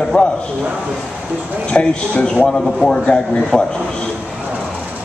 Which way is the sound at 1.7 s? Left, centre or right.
Left.